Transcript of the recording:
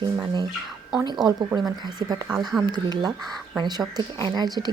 মানে অনেক অল্প পরিমাণ খাইছি, বাট আলহামদুলিল্লাহ মানে সব থেকে এনার্জেটিক।